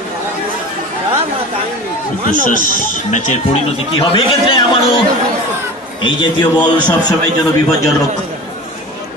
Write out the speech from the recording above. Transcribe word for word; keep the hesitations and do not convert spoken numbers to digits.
বিশ্বাস ম্যাচের পরিণতি কি হবে? এক্ষেত্রে আবারও এই জাতীয় বল সবসময়ের জন্য বিপজ্জনক।